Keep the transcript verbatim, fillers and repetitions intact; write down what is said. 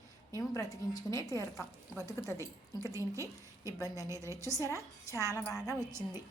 మేము బ్రతికించుకునే తీరుతాం, బతుకుతుంది. ఇంకా దీనికి ఇబ్బంది అనేది లేదు. చూసారా, చాలా బాగా వచ్చింది.